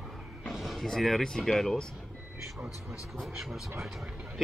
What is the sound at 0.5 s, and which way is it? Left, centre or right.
Music, centre.